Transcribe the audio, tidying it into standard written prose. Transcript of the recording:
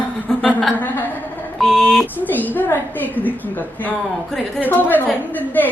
진짜 이별할 때 그 느낌 같아. 어, 그러니까 근데 두 처음에는 번째 힘든데.